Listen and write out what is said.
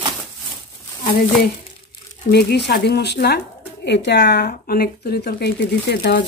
আর এই যে ম্যাগি স্বাদি মশলা, এটা অনেক তরি তরকারিতে দিতে দেওয়ার।